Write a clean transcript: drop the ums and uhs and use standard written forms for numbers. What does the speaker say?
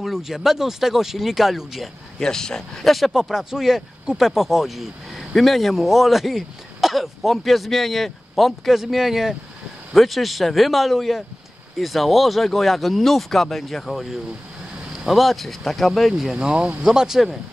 Ludzie, będą z tego silnika ludzie jeszcze. Jeszcze popracuję, kupę pochodzi. Wymienię mu olej, w pompie zmienię, pompkę zmienię, wyczyszczę, wymaluję i założę go, jak nówka będzie chodził. Zobaczysz, taka będzie, no. Zobaczymy.